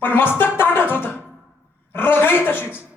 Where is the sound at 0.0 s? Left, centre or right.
Left.